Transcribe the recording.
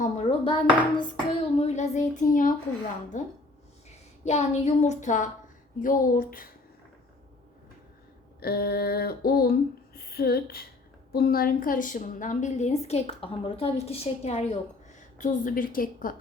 Hamuru. Ben yalnız köy unuyla zeytinyağı kullandım. Yani yumurta, yoğurt, un, süt, bunların karışımından bildiğiniz kek hamuru. Tabii ki şeker yok. Tuzlu bir kek.